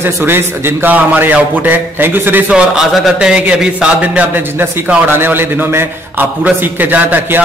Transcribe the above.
सुरेश, जिनका हमारे आउटपुट है। Thank you Suresh, और आशा करते हैं कि अभी 7 दिन में आपने जितना सीखा और आने वाले दिनों में आप पूरा सीख के जाए ताकि।